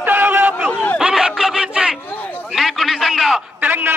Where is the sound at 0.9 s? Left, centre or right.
Centre.